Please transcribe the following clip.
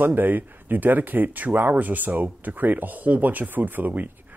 Sunday, you dedicate 2 hours or so to create a whole bunch of food for the week.